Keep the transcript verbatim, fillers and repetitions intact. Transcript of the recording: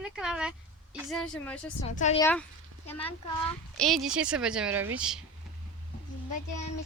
Na kanale i ze mną się moja siostra Natalia. Siemanko. I dzisiaj co będziemy robić? Będziemy.